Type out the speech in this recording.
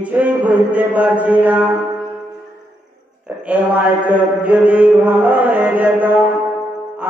কিছুই বুঝতে পারছি না। আমার চোখ যদি ভালো হয়ে যেত।